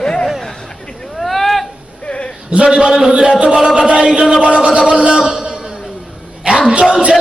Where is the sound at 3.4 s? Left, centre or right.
Right.